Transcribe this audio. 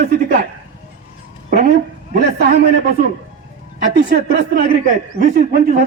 परिस्थिती काय? प्रमुख, गेल्या 6 महिन्यापासून अतिशय त्रस्त नागरिक आहेत. 20-25.